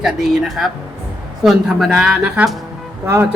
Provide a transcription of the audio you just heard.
จะดีนะครับ ส่วนธรรมดานะครับ ก็จะ